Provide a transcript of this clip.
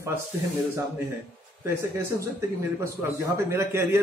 First time मेरे सामने है, तो ऐसे कैसे हो सकता है कि मेरे पास जहाँ पे मेरा कैरियर।